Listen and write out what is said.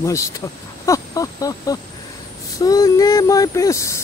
ました。すげえマイペース。